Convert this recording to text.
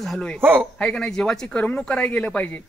झालोय. हो. आहे का नाही? जीवाची करमणूक करायला गेलं पाहिजे.